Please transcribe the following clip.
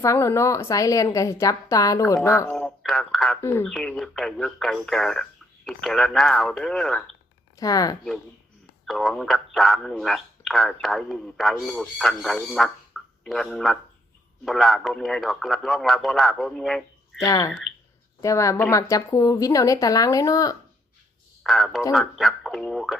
ฟังแล้วเนาะ สายแล่นก็ให้จับตาโลดเนาะ ครับ ครับ ที่อยู่ไกลอยู่ไกลก็พิจารณาเอาเด้อ ค่ะ เลข 2 กับ 3 นี่แหละ ถ้าสายวิ่งสายรูดท่านใดมักแล่นมักบ่ล้าบ่เมื่อยดอก รับรองว่าบ่ล้าบ่เมื่อย จ้า แต่ว่าบ่มักจับคู่ วินเอาในตารางเลยเนาะ ถ้าบ่มักจับคู่ก็